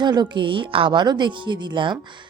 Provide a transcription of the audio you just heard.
ঝলকেই আবারও দেখিয়ে দিলাম।